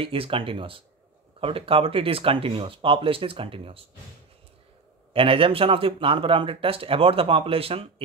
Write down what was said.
Is continuous కాబట్టి it is continuous, population is continuous. An assumption of the non parametric test about the population.